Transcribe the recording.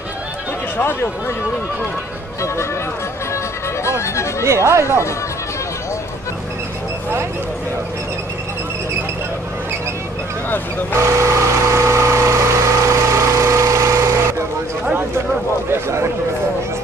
To ćeš ovdje, ako neđe volim ko. E, ajde, da.